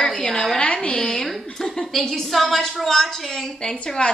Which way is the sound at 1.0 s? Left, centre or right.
Centre.